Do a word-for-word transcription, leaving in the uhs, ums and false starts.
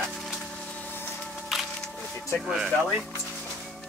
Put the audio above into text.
And if you tickle his belly,